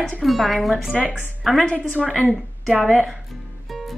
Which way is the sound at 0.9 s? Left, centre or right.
Right.